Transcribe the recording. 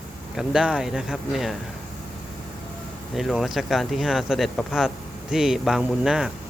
กันได้นะครับเนี่ย ในหลวงรัชกาลที่ 5 เสด็จประพาสที่บางบุญนาค